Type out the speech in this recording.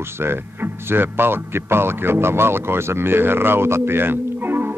Nousee, syö palkki palkilta valkoisen miehen rautatien.